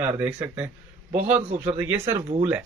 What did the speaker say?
यार देख सकते हैं, बहुत खूबसूरत है। ये सर वूल है।